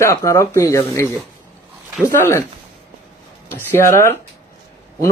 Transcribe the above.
আপনারাও পেয়ে যাবেন। এই যে, বুঝতে পারলেন? সিআরআর।